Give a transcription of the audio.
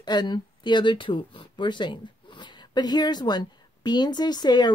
And the other two were saints. But here's one. Beans, they say, are